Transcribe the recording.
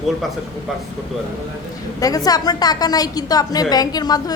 Gold purchase করতে পারবেন। দেখা যাচ্ছে আপনার টাকা নাই, কিন্তু আপনি ব্যাংকের মাধ্যমে।